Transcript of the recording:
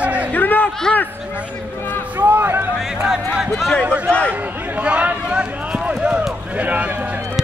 Get him out, Chris! Look Jay, look Jay.